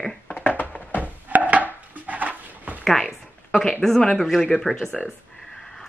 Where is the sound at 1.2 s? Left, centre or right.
Right.